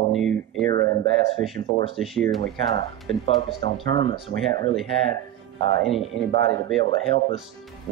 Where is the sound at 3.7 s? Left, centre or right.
Left.